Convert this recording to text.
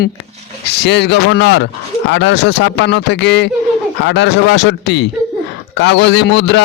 শেষ গভর্নর 1856 থেকে 1862। কাগজি মুদ্রা।